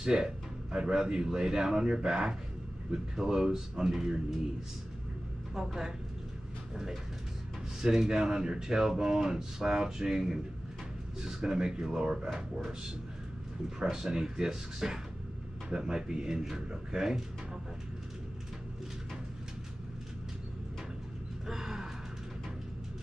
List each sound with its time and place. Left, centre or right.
0.0 s speech: centre
5.5 s speech: centre
7.8 s speech: centre
13.7 s speech: centre
21.5 s gasp: centre